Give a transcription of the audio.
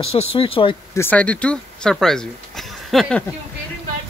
So sweet, so I decided to surprise you. Thank you very much.